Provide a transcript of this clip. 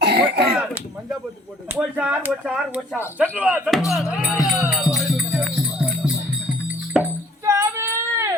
மஞ்சா பத்து போட்டு. ஓ sir, ஓ sir, ஓ சார். சென்று வா, சென்று வா. சாமி.